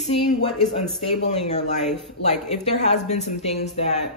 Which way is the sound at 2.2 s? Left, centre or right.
Left.